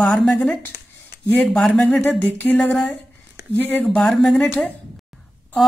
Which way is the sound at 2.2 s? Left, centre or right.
Left.